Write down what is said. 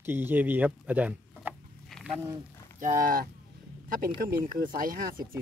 กี่ kV ครับอาจารย์ มันจะถ้าเป็นเครื่องบินคือไซส์50